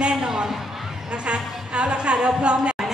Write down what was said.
น่นอนนะคะ เอาละค่ะเราพร้อมแล้ว